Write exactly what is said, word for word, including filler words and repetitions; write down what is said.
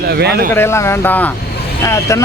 மதுக்கடையெல்லாம் வேண்டாம். தென்னை.